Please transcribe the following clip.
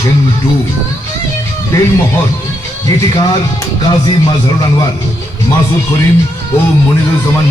2। দেনমোহর, গীতিকার কাজী মাজহারুল আনোয়ার, মাসুদ করিম ও মনিরুজ্জামান।